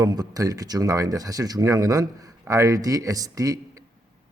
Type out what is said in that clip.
번부터 이렇게 쭉 나와 있는데 사실 중요한 거는 RD, SD,